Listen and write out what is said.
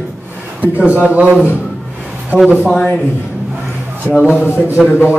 Because I love Hell Defying and I love the things that are going